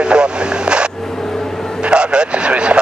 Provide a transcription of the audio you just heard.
216. Grazie, Swiss.